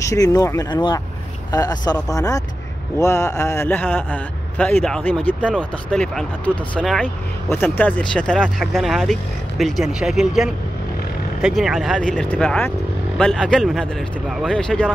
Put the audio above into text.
20 نوع من أنواع السرطانات، ولها فائدة عظيمة جدا، وتختلف عن التوت الصناعي، وتمتاز الشتلات حقنا هذه بالجني. شايفين الجني؟ تجني على هذه الارتفاعات، بل أقل من هذا الارتفاع، وهي شجرة.